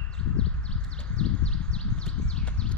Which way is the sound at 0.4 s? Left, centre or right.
Left.